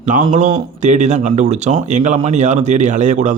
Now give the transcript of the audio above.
நாங்களும் தேடி தான் கண்டுபிடிச்சோம். எங்களை மாதிரி யாரும் தேடி அலையக்கூடாது.